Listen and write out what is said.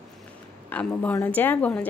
ଆମ ଭଣଜା।